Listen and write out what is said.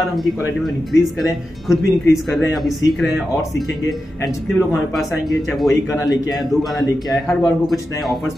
उनकी क्वालिटी में इंक्रीज करें, खुद भी इंक्रीज कर रहे हैं, अभी सीख रहे हैं और सीखेंगे। एंड जितने भी लोग हमारे पास आएंगे, चाहे वो एक गाना लेके आए, दो गाना लेके आए, हर बार उनको कुछ नए ऑफर्स।